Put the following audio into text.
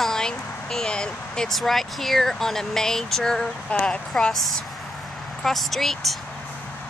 Sign, and it's right here on a major cross street.